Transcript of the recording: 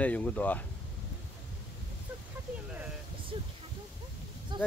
ཡོང་གི་འདུག་ཨ།